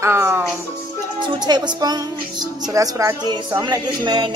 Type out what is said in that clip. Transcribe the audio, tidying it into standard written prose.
2 tablespoons. So that's what I did. So I'm gonna let this marinate.